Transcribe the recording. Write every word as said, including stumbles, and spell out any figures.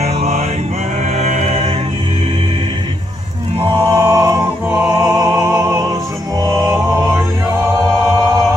Лай мені, мамко ж моя.